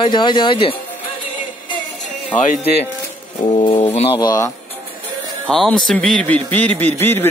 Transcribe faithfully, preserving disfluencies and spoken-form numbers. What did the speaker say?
Haydi, haydi, haydi. Haydi. Oo, buna bax. Hamısını bir bir, bir bir, bir bir.